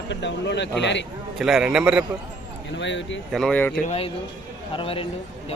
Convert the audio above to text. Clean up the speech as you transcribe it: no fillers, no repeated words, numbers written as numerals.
Download. Kilari. కిలా. రెండు number చెప్పు. 81. 81. 25 62.